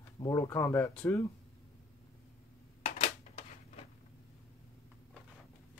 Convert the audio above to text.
Mortal Kombat 2.